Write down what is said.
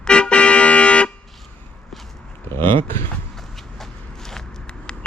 Так.